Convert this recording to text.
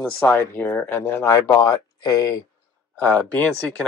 The side here, and then I bought a BNC.